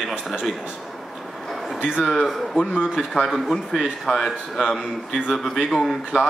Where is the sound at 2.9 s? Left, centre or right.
Centre.